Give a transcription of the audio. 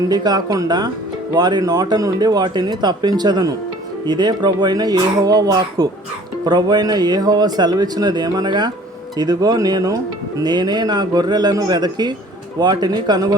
తిండి కాకుండా వారి నోట నుండి వాటిని తప్పించెదను. ఇదే ప్రభువైన యెహోవా వాక్కు. ప్రభువైన యెహోవా సెలవిచ్చినదేమనగా, ఇదిగో నేనే నా గొర్రెలను వెదకి వాటిని.